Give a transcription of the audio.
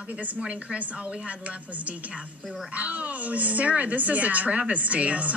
This morning, Chris, all we had left was decaf. We were out. Oh, Sarah, this is a travesty.